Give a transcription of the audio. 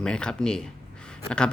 ไหมครับนี่ นะครับ